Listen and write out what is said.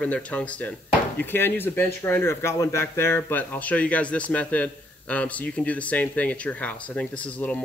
Their tungsten. You can use a bench grinder. I've got one back there, but I'll show you guys this method so you can do the same thing at your house. I think this is a little more.